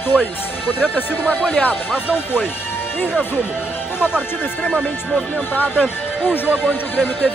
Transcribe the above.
2. Poderia ter sido uma goleada, mas não foi. Em resumo, uma partida extremamente movimentada, um jogo onde o Grêmio teve